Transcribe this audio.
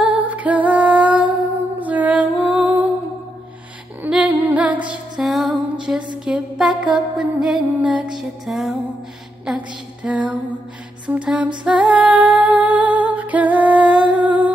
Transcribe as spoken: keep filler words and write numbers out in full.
Comes around and it knocks you down. Just get back up when it knocks you down, knocks you down. Sometimes love comes.